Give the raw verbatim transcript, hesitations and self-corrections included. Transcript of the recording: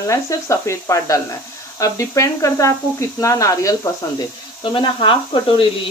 है, सिर्फ सफ़ेद पार्ट डालना है। अब डिपेंड करता है आपको कितना नारियल पसंद है। तो मैंने हाफ कटोरी ली।